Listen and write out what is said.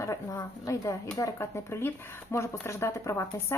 Ну, йде ракетний приліт, може постраждати приватний сектор.